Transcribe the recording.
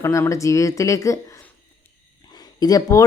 നമ്മുടെ ജീവിതത്തിലേക്ക് ഇതെപ്പോഴും.